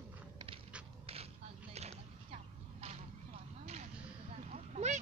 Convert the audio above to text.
ទៅលេងចាប់ដើមខ្លាំងណាស់យើងទៅថាអូដើម។